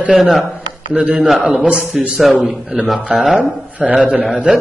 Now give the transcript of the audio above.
كان لدينا البسط يساوي المقام فهذا العدد.